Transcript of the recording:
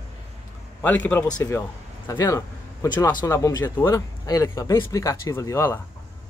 Olha aqui pra você ver, ó. Tá vendo? Continuação da bomba injetora. Aí ele aqui, ó, bem explicativo ali, ó lá.